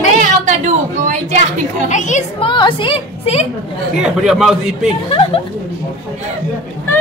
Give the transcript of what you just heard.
แม่เอากระดูกมาไว้จาน I eat small, see, see. Yeah, but your mouth is big.